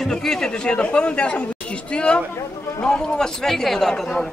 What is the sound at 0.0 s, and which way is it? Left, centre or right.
A man's voice, centre.